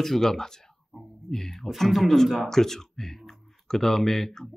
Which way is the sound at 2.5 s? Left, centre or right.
Centre.